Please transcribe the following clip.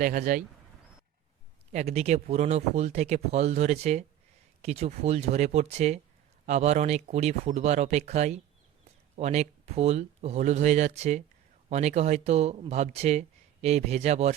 দেখা যায়। একদিকে পুরনো ফুল থেকে ফল ধরেছে, কিছু ফুল ঝরে পড়ছে, আবার অনেক কুড়ি ফুটবার অপেক্ষায়, অনেক ফুল হলুদ হয়ে যাচ্ছে। অনেকে হয়তো ভাবছে এই ভেজা বর্ষা।